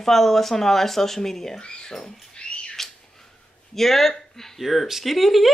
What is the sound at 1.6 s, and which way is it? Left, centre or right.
Rodents, centre.